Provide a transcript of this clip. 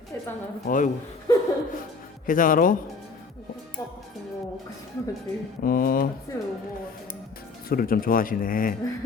해장하러. 어이구. 해장하러? 국밥 같은 거 먹고 싶어가지고. 아침에 못 먹어서. 술을 좀 좋아하시네.